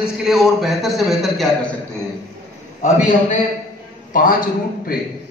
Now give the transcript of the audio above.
के लिए और बेहतर से बेहतर क्या कर सकते हैं। अभी हमने 5 रूट पे।